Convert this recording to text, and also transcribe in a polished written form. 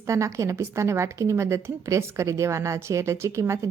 પિસ્તા નાખી અને પિસ્તાને વાટકીની મદદથી પ્રેસ કરી દેવાના છે, એટલે ચીકીમાંથી.